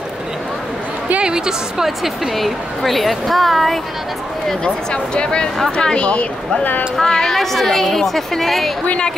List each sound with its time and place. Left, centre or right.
1.2 s a woman's voice: centre
1.9 s a woman's voice: centre
4.6 s speech: left
7.0 s a woman's voice: centre